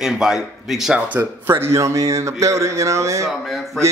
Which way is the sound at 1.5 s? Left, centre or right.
Right.